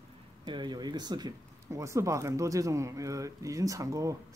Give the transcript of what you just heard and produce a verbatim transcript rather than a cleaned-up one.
呃，有一个视频，我是把很多这种呃已经产过。